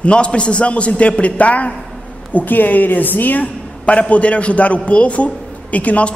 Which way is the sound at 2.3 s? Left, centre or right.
Left.